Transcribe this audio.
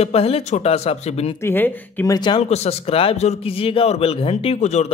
पहले छोटा सा आपसे विनती है कि मेरे चैनल को सब्सक्राइब जरूर कीजिएगा और बेल घंटी को जरूर।